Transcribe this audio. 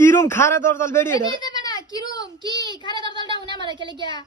কিরম খারে দরদাল বেড়ি এটা। এই যে বেটা কিরম কি খারে দরদালটা হুনে আমারে কেলে গিয়া।